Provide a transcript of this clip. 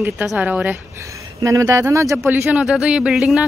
कितना सारा हो रहा है। मैंने बताया था ना जब पोल्यूशन होता है तो ये बिल्डिंग ना।